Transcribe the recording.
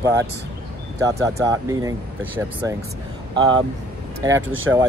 But dot, dot, dot, meaning the ship sinks. And after the show, I